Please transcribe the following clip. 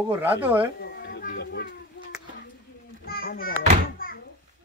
Poco rato, ¿eh? Eso tira fuerte. Ah, mira,